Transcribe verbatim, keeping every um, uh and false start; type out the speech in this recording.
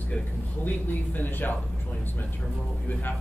Gonna completely finish out the petroleum cement terminal, you would have.